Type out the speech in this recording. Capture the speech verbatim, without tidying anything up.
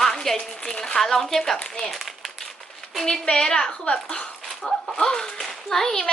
ใหญ่จริงๆนะคะ ลองเทียบกับเนี่ย English Best อะคือแบบ น้อย